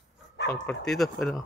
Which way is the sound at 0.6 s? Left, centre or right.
Centre.